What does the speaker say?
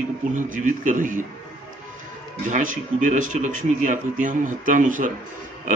को पुनः जीवित कर रही है, जहाँ श्री कुबेर अष्टलक्ष्मी की आकृतियां महत्वानुसार।